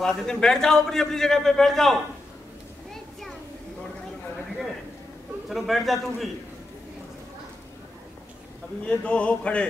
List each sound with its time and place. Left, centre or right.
0.0 s a man's voice: centre
2.9 s a sound: centre
5.5 s a man's voice: centre
8.8 s a man's voice: centre